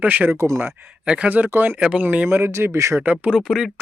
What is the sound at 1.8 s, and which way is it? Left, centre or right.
Speech, right.